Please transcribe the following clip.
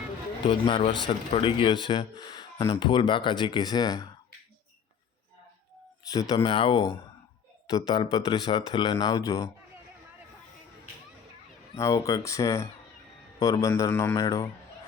ધોધમાર વરસાદ પડી ગયો છે અને ફૂલ બાકાજીકી છે. જો તમે આવો તો તાલપત્રી સાથે લઈને આવજો. આવો કંઈક છે પોરબંદરનો મેળો.